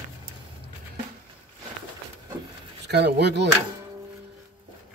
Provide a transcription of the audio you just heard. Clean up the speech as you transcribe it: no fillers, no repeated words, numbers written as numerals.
Just kind of wiggle it.